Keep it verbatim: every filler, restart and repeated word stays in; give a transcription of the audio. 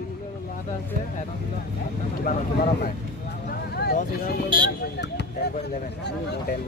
কিমান কিমানত নাই? Ten point eleven, মোৰ টেন।